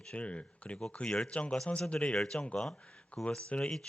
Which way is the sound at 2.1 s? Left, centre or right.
Centre.